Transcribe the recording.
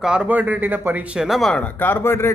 ಕಾರ್ಬೋಹೈಡ್ರೇಟಿನ ಪರೀಕ್ಷೆಯನ್ನ ಮಾಡೋಣ. ಕಾರ್ಬೋಹೈಡ್ರೇಟ್.